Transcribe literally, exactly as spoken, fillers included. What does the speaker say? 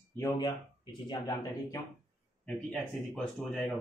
ये हो गया, ये चीज़ें आप जानते हैं, ठीक, क्यों, क्योंकि x is equals to हो जाएगा।